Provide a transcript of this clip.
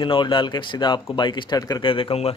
Engine oil डाल के सीधा आपको बाइक स्टार्ट करके दिखाऊंगा।